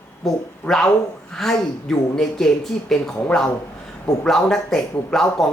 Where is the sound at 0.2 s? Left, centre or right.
Centre.